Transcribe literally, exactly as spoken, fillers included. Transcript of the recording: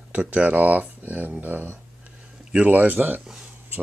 Took that off and uh, utilized that.